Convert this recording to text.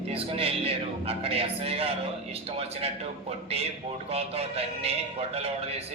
తీసుకుని వెళ్ళారు. అక్కడ ఎస్ఐ గారు ఇష్టం వచ్చినట్టు కొట్టి బూటుకోలతో తన్ని గుడ్డలు ఊడదీసి.